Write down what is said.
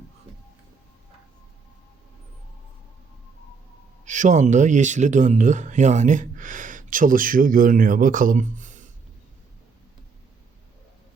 Şu anda yeşile döndü. Yani çalışıyor görünüyor. Bakalım.